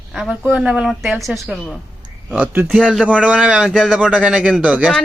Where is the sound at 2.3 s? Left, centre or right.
Right.